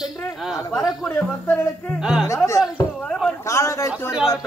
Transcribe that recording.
சென்று வரக்கூடிய பக்தர்களுக்கு காலம் கழித்து.